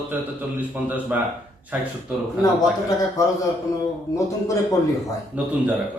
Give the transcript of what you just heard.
হয়তো 40-50 বা 60-70। না, অত টাকা খরচ আর কোনো নতুন করে করলে হয়। নতুন যারা করে।